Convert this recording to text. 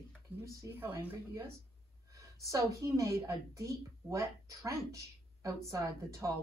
Can you see how angry he is? So he made a deep, wet trench outside the tall